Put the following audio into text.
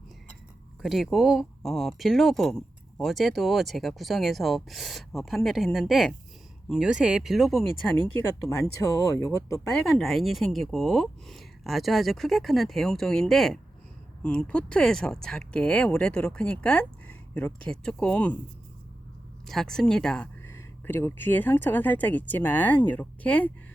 그리고 빌로붐, 어제도 제가 구성해서 판매를 했는데 요새 빌로붐이 참 인기가 또 많죠. 요것도 빨간 라인이 생기고 아주 아주 크게 크는 대형종인데 포트에서 작게 오래도록 크니까 이렇게 조금 작습니다. 그리고 귀에 상처가 살짝 있지만 이렇게.